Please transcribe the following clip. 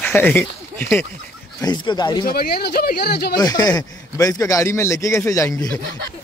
भाई इसको गाड़ी में, भाई इसको गाड़ी में लेके कैसे जाएंगे?